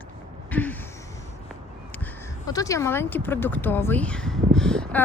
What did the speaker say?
Отут є маленький продуктовий.